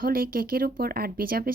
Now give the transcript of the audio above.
তাহলে কেকের উপর আর ভেজা।